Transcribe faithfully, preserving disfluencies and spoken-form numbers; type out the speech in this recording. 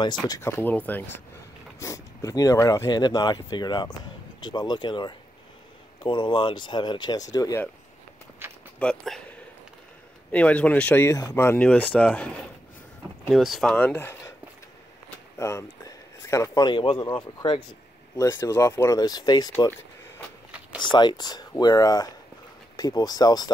Might switch a couple little things. But if you know right offhand, if not, I can figure it out just by looking or going online. Just haven't had a chance to do it yet. But anyway, I just wanted to show you my newest, uh, newest find. Um, it's kind of funny. It wasn't off of Craigslist. It was off one of those Facebook sites where uh, people sell stuff.